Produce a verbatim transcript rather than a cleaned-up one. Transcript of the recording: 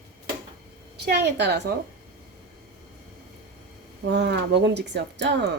취향에 따라서. 와, 먹음직스럽죠?